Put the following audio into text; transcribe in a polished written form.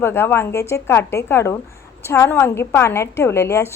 बघा, वांग्याचे काटे काढून छान वांगी पाण्यात ठेवलेली. अशी.